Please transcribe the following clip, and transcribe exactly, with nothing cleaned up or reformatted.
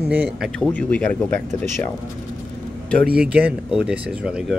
I told you we gotta go back to the shell. Dirty again. Oh, this is really good.